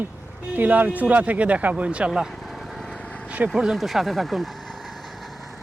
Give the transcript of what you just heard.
Tiller চূড়া থেকে দেখাবো ইনশাল্লাহ। সে পর্যন্ত সাথে থাকুন।